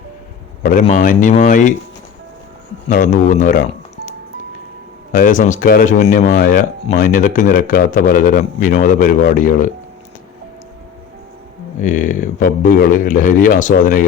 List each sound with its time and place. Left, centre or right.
0.6 s speech: left
2.9 s speech: left
5.1 s speech: left
11.8 s speech: left